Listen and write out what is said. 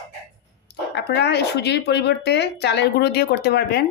আপনারা এই সুজির পরিবর্তে চালের গুঁড়ো দিয়ে করতে পারবেন।